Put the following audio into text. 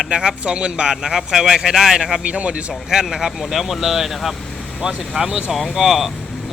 นะครับ20,000 บาทนะครับ ใครไวใครได้นะครับ มีทั้งหมดอยู่ 2 แท่นนะครับ หมดแล้วหมดเลยนะครับเพราะสินค้ามือสองก็